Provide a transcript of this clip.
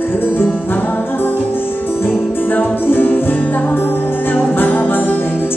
คือบุพา ผลิดอกที่ตายแล้วมาบรรเลง